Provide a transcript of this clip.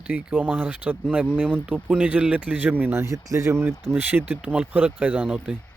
किंवा महाराष्ट्रात नाही, मी म्हणतो पुणे जिल्ह्यातली जमीन आणि इथल्या जमिनीत तुम्ही शेतीत तुम्हाला फरक काय जाणवतोय?